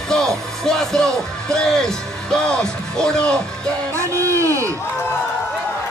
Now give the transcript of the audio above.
5, 4, 3, 2, 1. ¡Dani!